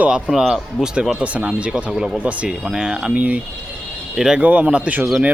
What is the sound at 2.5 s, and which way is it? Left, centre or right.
Speech, centre.